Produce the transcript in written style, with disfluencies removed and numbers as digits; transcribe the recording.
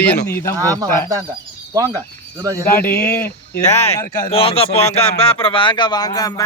நீ தான் கூப்பிட்ட. ஆமா வந்தாங்க போங்க. இது பாரு, இந்தாடி, இது ஏய், நல்லா இருக்காது, நான் உனக்கு போங்க போங்க சொல்லிட்டேன். அம்பா, அப்புறம் வாங்க வாங்க அம்பா.